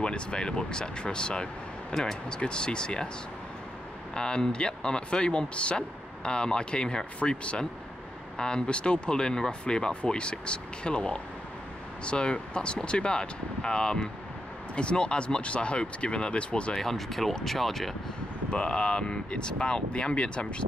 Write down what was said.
When it's available, etc. So anyway, let's go to CCS. And yep, I'm at 31%. I came here at 3%, and we're still pulling roughly about 46 kilowatt. So that's not too bad. It's not as much as I hoped, given that this was a 100 kilowatt charger, but it's about, the ambient temperature is